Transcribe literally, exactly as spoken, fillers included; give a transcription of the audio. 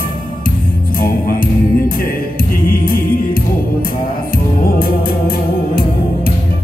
성황님께 빌고 가소.